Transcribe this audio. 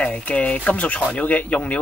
嘅金屬材料嘅用料。